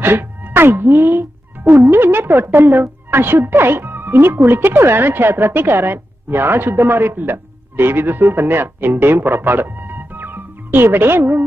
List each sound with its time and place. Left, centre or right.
0.0 s music: right
1.9 s speech: right